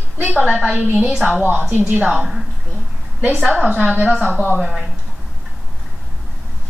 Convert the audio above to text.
呢個禮拜要練呢首喎，知唔知道？你手頭上有幾多首歌啊？永永？